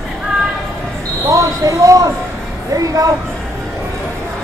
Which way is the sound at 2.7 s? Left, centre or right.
Right.